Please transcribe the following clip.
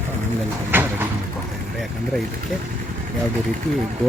ಆ್ಯಂಗಲ್ಗಳನ್ನ ready ಮಾಡ್ಕೊತಾ ಇದ್ದಾರೆ. ಯಾಕಂದರೆ ಇದಕ್ಕೆ ಯಾವುದೇ ರೀತಿ.